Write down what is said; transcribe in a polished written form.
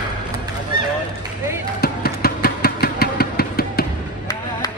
(no speech)